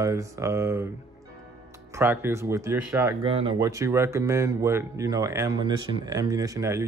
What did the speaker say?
Practice with your shotgun or what you recommend, what, you know, ammunition that you